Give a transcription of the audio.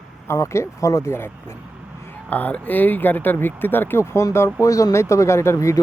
আমাকে ফলো দিয়ে রাখবেন। আর এই গাড়িটার ভিত্তিতে আর কেউ ফোন দেওয়ার প্রয়োজন নেই, তবে গাড়িটার ভিডিও।